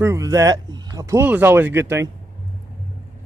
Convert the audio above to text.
Prove of that. A pool is always a good thing.